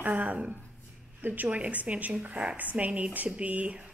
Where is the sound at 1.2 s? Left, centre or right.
Right.